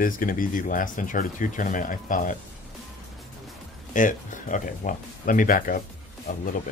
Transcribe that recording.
Is going to be the last Uncharted 2 tournament. I thought it... Okay, well, let me back up a little bit.